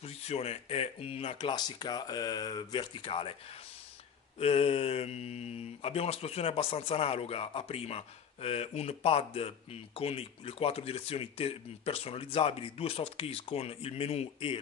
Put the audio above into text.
Posizione è una classica verticale. Abbiamo una situazione abbastanza analoga a prima, un pad con le quattro direzioni personalizzabili, due soft keys con il menu e